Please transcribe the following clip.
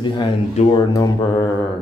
Behind door number.